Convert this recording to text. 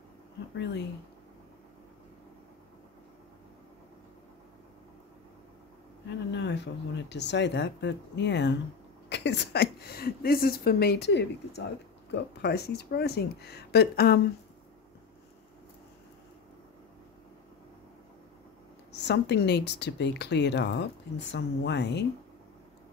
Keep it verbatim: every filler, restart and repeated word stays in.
Not really. I don't know if I wanted to say that, but yeah, because this is for me too, because I've got Pisces rising. But um, something needs to be cleared up in some way.